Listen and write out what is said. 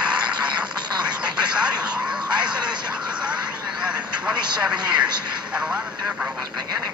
Empresarios. A ese le decían empresarios. Had in 27 years, and a lot of Deborah was beginning.